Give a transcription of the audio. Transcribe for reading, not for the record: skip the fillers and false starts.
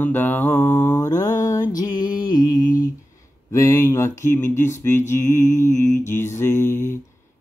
A hora de ir, venho aqui me despedir, dizer.